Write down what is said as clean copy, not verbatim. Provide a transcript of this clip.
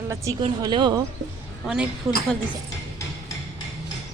চিকন হলেও অনেক ফুল ফল দিছে।